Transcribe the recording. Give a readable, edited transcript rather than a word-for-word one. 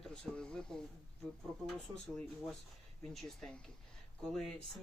Витрусили, ви пропилососили, і у вас він чистенький. Коли сніг.